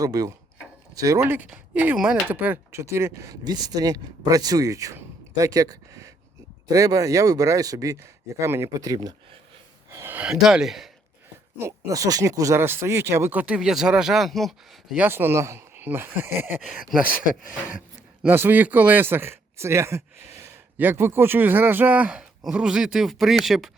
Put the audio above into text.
Робив цей ролик, і в мене тепер 4 відстані працюють. Так як треба, я вибираю собі, яка мені потрібна. Далі. Ну, на сошнику зараз стоїть, а викотив я з гаража, ну, ясно, на своїх колесах. Це я як викочую з гаража, грузити в причеп.